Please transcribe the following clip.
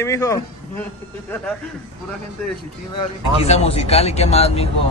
Mijo. Pura gente de Chitina. Quizá musical y qué más, mijo.